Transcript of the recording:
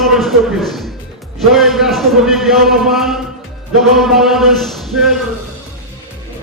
সমাবেশ করতেছি। শহীদ রাষ্ট্রপতি জিয়াউর রহমান যখন বাংলাদেশের।